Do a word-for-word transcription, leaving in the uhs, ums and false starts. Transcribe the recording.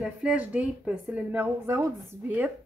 Le Flesh Deep, c'est le numéro zéro dix-huit.